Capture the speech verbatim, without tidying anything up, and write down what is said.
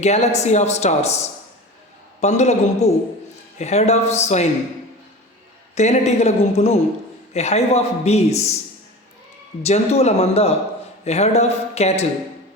Galaxy of stars. పందుల గుంపు, a herd of swine. తేనెటీగల గుంపును, a hive of బీస్. జంతువుల మంద, a herd of cattle.